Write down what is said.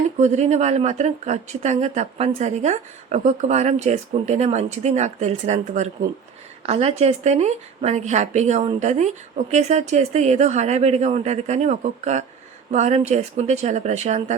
కుదిరిన వాళ్ళు మాత్రం ఖచ్చితంగా తప్పనిసరిగా ఒక్కొక్క వారం చేసుకుంటేనే మంచిది నాకు తెలిసినంత వరకు. అలా చేస్తేనే మనకి హ్యాపీగా ఉంటుంది. ఒకేసారి చేస్తే ఏదో హడావిడిగా ఉంటుంది, కానీ ఒక్కొక్క వారం చేసుకుంటే చాలా ప్రశాంతంగా.